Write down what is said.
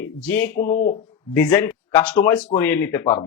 যে কোনো design customise করিয়ে নিতে পারবেন।